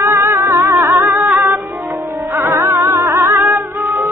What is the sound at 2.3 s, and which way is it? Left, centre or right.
Music, right.